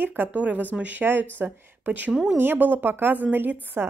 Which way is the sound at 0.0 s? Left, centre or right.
Right.